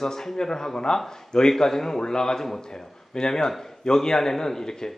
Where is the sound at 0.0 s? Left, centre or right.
Centre.